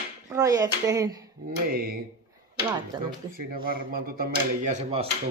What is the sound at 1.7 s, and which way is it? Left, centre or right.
Speech, right.